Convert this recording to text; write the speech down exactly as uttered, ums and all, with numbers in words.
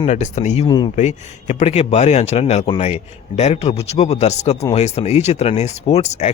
నటిస్తున్న ఈ మూవీపై ఇప్పటికే భారీ అంచనాలు నెలకొన్నాయి. డైరెక్టర్ బుచ్చిబాబు దర్శకత్వం వహిస్తున్న ఈ చిత్రాన్ని స్పోర్ట్స్.